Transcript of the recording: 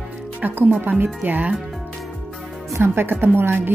Aku mau pamit ya. Sampai ketemu lagi.